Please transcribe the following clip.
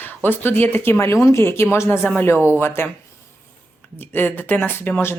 Ось тут є такі малюнки, які можна замальовувати. Дитина собі може.